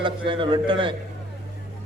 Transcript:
Election అయిన వెంటనే.